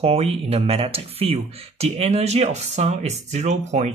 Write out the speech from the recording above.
Point in the magnetic field. The energy of sound is 0.